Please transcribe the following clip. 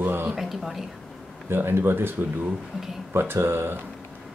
Give antibiotic. The antibiotics will do. Okay. But.